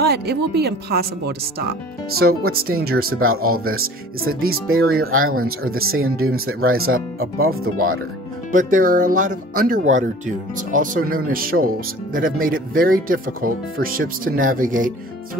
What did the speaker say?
But it will be impossible to stop. So what's dangerous about all this is that these barrier islands are the sand dunes that rise up above the water. But there are a lot of underwater dunes, also known as shoals, that have made it very difficult for ships to navigate through.